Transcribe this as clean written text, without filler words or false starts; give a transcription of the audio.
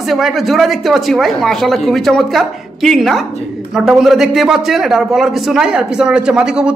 ভাই একটা জোড়া দেখতে পাচ্ছি ভাই, মাশাআল্লাহ খুবই চমৎকার, কিং না? নটটা বন্ধুরা দেখতেই পাচ্ছেন, এটা আর বলার কিছু নাই। আর পিছনে হচ্ছে মাদি কবুতর।